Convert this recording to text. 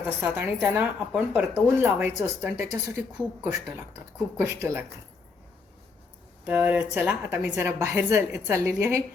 असतात आणि त्यांना आपण परतवून लावायचं असतं आणि त्याच्यासाठी खूप कष्ट लागतात, खूप कष्ट लागतात. तर चला, आता मी जरा बाहेर चाललेली आहे.